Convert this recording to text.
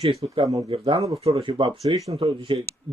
Dzisiaj spotkałem Olgierdana, bo wczoraj się bał przyjść, no to dzisiaj.